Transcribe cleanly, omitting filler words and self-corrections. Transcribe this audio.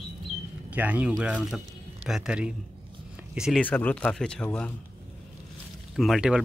क्या ही उग रहा है, मतलब बेहतरीन। इसीलिए इसका ग्रोथ काफ़ी अच्छा हुआ। मल्टीपल।